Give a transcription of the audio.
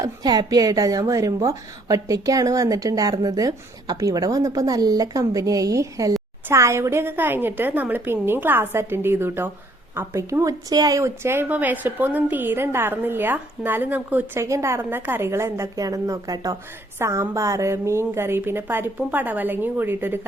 Happy ആയിട്ടാണ് ഞാൻ വരുമ്പോൾ ഒറ്റയ്ക്കാണ് വന്നിട്ടുണ്ടായിരുന്നത്. അപ്പോൾ ഇവിടെ വന്നപ്പോൾ നല്ല കമ്പനിയായി. ചായ കുടിയൊക്കെ കഴിഞ്ഞിട്ട് നമ്മൾ പിന്നെയും ക്ലാസ് അറ്റൻഡ് ചെയ്തു കേട്ടോ. അപ്പയ്ക്കും ഉച്ചയായി. ഉച്ചയായപ്പോൾ വിശപ്പൊന്നും തീരെ ഉണ്ടായിരുന്നില്ല. എന്നാലും നമുക്ക് ഉച്ചയ്ക്ക് ഉണ്ടായിരുന്ന കറികൾ എന്തൊക്കെയാണെന്ന് നോക്കാം കേട്ടോ. സാമ്പാർ, മീൻ കറി, പിന്നെ പരിപ്പും പടവലങ്ങയും കൂടിയിട്ടൊരു